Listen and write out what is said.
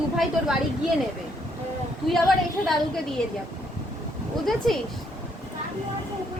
ভাই তোর বাড়ি গিয়ে নেবে, তুই আবার এসে দাদুকে দিয়ে যাবি, বুঝেছিস?